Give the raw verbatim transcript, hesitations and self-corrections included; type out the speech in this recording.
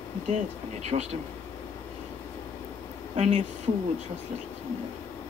He did. And you trust him? Only a fool would trust Littlefinger.